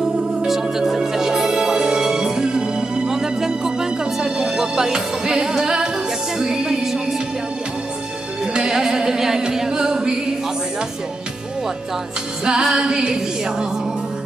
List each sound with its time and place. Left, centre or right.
0.5 s music: centre
8.5 s music: centre
9.4 s singing: centre
12.4 s music: centre